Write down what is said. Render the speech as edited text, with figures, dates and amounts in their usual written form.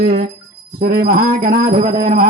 శ్రీ మహాగణాధిపతయ నమః.